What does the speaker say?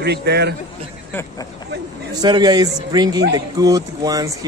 Greek there. Serbia is bringing the good ones.